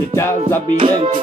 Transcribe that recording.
Ťa zabijem.